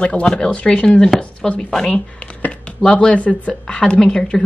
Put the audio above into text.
Like a lot of illustrations and just supposed to be funny. Loveless, it has a main character who